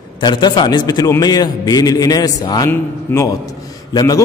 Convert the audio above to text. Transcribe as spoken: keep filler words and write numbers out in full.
ترتفع نسبة الأمية بين الإناث عن نقط. لما.